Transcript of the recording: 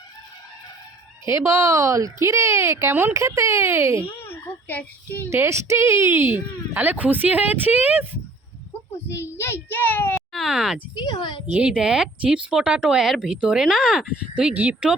হে বল, কি রে, কেমন খেতে? খুব টেস্টি। টেস্টি? তাহলে খুশি হয়েছিস? খুব খুশি, ইয়ে ইয়ে। আজ কি হয়েছে? এই দেখ, চিপস পটাটো, এর ভিতরে না তুই গিফটও।